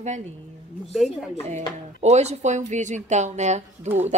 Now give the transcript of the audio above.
Velhinho. Bem velhinho. É. Hoje foi um vídeo, então, né, da